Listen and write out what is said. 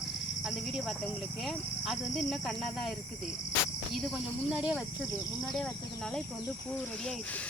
அந்த வீடியோ பார்த்தவங்களுக்கு அது வந்து இன்னும் கண்ணாக தான் இருக்குது. இது கொஞ்சம் முன்னாடியே வச்சதுனால இப்போ வந்து பூ ரெடி ஆகிடுச்சு.